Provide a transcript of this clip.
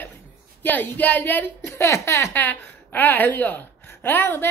Yeah, you guys ready? All right, here we go.